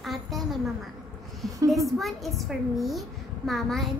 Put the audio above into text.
Ate, my mama. This one is for me, Mama, and